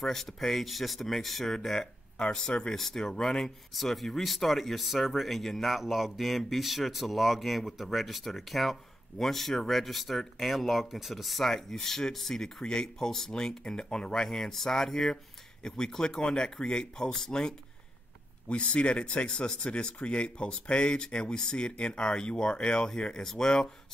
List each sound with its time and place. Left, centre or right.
0.0 s speech: centre
2.1 s speech: centre
2.7 s speech: centre
18.5 s speech: left
23.2 s speech: centre